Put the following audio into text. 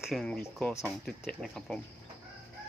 เครื่องวีโก้2.7 นะครับผม